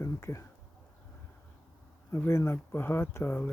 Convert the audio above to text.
Новинок багато, але.